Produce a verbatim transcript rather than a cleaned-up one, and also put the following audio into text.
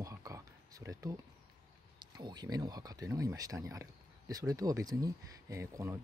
お墓、それと大姫のお墓というのが今下にある。でそれとは別に、えー、この。